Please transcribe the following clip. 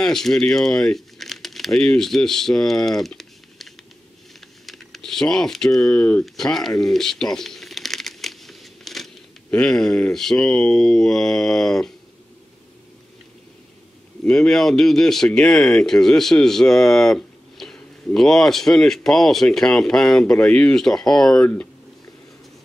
Last video I used this softer cotton stuff. Yeah, so maybe I'll do this again, because this is gloss finish polishing compound, but I used a hard